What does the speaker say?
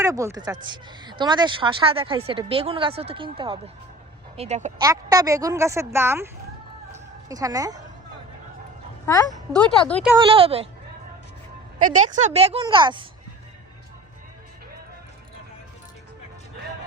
বলতে চাচ্ছি, তোমাদের শশা দেখাইছি, এটা বেগুন গাছও তো কিনতে হবে। এই দেখো একটা বেগুন গাছের দাম এখানে, হ্যাঁ দুইটা দুইটা হলে হবে। এই দেখছো বেগুন গাছ।